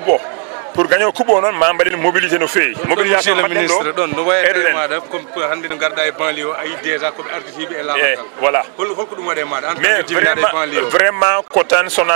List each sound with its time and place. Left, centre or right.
0.7 s a man's voice: right